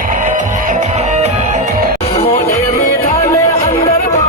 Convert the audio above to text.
મોઢે મીઠાને અંદર.